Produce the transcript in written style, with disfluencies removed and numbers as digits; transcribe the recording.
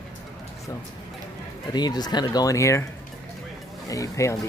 So I think you just kind of go in here and you pay on the